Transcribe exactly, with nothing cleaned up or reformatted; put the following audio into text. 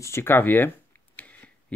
Ciekawie.